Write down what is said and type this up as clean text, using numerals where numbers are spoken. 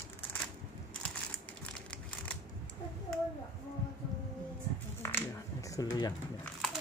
เดี๋ยวขึ้นหรือยังเนี่ย